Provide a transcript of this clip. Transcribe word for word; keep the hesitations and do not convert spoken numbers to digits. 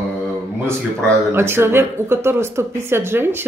Мысли правильные. А человек, у которого сто пятьдесят женщин,